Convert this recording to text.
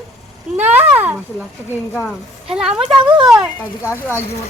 না। মাসে লাখ টাকা ইনকাম। তাহলে আমি যাবো। এদিকে আসো, আজকে।